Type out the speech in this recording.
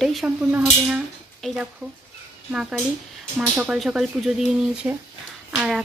সম্পূর্ণ হবে না। এই দেখো মা কালী, মা সকাল সকাল পুজো দিয়ে নিয়েছে। আর।